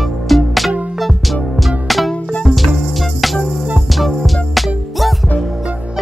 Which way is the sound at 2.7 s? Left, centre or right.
Centre.